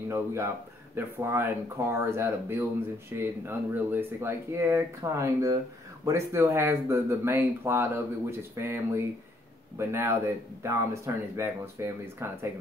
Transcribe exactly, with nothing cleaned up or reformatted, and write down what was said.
You know, we got, they're flying cars out of buildings and shit and unrealistic. Like, yeah, kinda. But it still has the, the main plot of it, which is family. But now that Dom is turning his back on his family, it's kinda taking